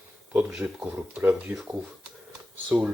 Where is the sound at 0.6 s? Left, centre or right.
Right.